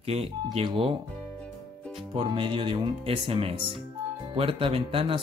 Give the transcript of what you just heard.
que llegó por medio de un SMS. Puerta, ventana.